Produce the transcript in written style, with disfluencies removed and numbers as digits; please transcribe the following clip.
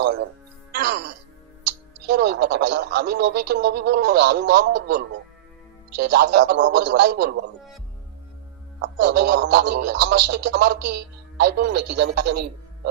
বলবেন। ফের ওই কথা ভাই, আমি নবীকে নবী বলবো না, আমি মোহাম্মদ বলবো। সে যা যা কথা বলেছে তাই বলবো আমি। আমার কি আইডল নাকি যে আমি তাকে আমি